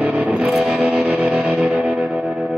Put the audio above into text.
(no speech)